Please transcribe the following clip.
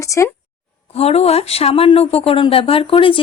ঘরোয়া সামান্য উপকরণ ব্যবহার করে যে